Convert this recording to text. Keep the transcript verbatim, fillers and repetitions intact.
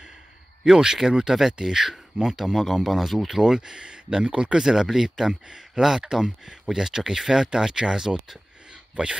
Jól sikerült a vetés, mondtam magamban az útról, de amikor közelebb léptem, láttam, hogy ez csak egy feltárcsázott, vagy